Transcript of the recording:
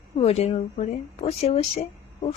বোর্ডের উপরে বসে বসে। উফ।